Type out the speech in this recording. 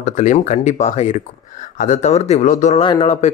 மாவட்டத்திலையும் கண்டிப்பாக இருக்கும். அதை தவிர்த்து இவ்வளோ தூரம்லாம் என்னால் போய்